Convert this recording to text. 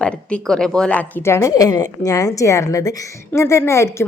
പരത്തി കുറേ പോലെ ആക്കിയിട്ടാണ് ഞാൻ ചെയ്യാറുള്ളത്. ഇങ്ങനെ തന്നെ ആയിരിക്കും.